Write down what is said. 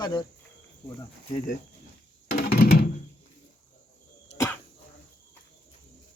He de.